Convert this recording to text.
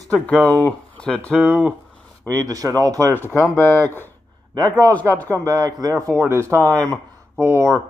To go to 2. We need the Shaddoll players to come back. Nekroz got to come back. Therefore, it is time for